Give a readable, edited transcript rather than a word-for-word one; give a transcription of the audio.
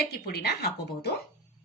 ಏಲಕ್ಕಿ ಪುಡಿನ ಹಾಕೋಬಹುದು.